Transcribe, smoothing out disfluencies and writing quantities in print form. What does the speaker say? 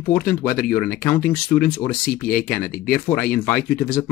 Important whether you're an accounting student or a CPA candidate. Therefore, I invite you to visit